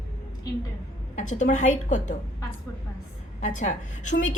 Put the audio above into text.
Inter. আচ্ছা, তোমার height কত? 5 ফুট 5। আচ্ছা, সুমি।